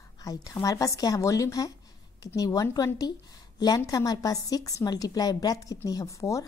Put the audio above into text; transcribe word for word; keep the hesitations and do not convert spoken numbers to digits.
Height. हमारे पास क्या है, वॉल्यूम है कितनी one twenty, length है हमारे पास six, multiply breadth कितनी है फोर।